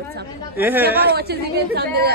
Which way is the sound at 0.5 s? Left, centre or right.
Centre.